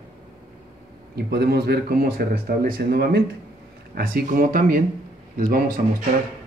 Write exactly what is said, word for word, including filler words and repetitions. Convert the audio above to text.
Y podemos ver cómo se restablece nuevamente. Así como también les vamos a mostrar.